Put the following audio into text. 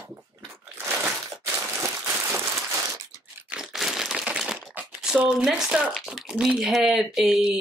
So next up, we have a